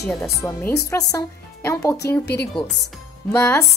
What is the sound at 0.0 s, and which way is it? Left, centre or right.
Speech, centre.